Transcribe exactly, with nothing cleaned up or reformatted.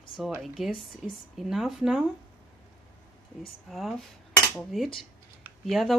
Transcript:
So I guess it's enough now. It's half of it. The other.